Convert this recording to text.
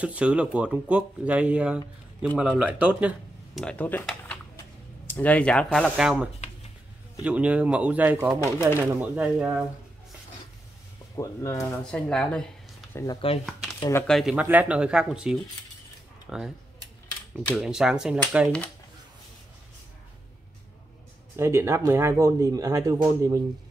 Xuất xứ là của Trung Quốc, dây nhưng mà là loại tốt nhá, loại tốt đấy. Dây giá khá là cao mà. Ví dụ như mẫu dây, có mẫu dây này là mẫu dây cuộn xanh lá này, xanh lá cây. Xanh lá cây thì mắt led nó hơi khác một xíu. Đấy. Mình thử ánh sáng xanh lá cây nhé. Đây điện áp 12V thì 24V thì mình.